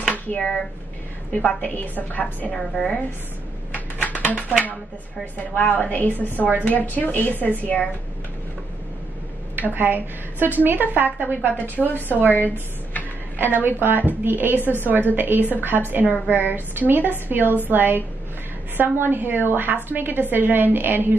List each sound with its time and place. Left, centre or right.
0.1 s a sound: left
1.6 s a woman's voice: left
2.5 s speech: centre
3.7 s a sound: left
5.2 s a woman's voice: left
9.8 s a woman's voice: right
12.4 s speech: left
13.4 s a woman's voice: right
14.6 s a woman's voice: left
14.9 s a woman's voice: right